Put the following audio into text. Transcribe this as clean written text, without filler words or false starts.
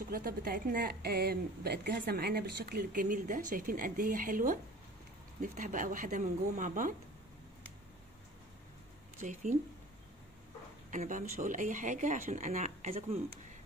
الشوكولاتة بتاعتنا بقت جاهزة معانا بالشكل الجميل ده، شايفين قد إيه هي حلوة. نفتح بقى واحدة من جوه مع بعض. شايفين؟ أنا بقى مش هقول اي حاجة عشان أنا عايزاكم.